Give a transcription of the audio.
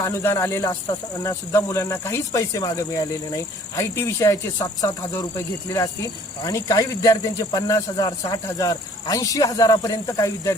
अनुदान आलेलं असताना सुद्धा मुलांना काहीच पैसे मागे मिळालेले नाही. IT विषयाचे 7-7 हजार रुपये घेतलेले असतील आणि काही विद्यार्थ्यांचे 50,000, 60,000, 80,000पर्यंत काही विद्यार्थी.